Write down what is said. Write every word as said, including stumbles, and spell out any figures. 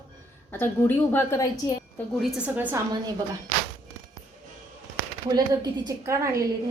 आता गुढी उभा करायची आहे, तर गुढीचं सगळं सामान आहे बघा. फुलं तर किती चिक्कार आणलेली आहेत.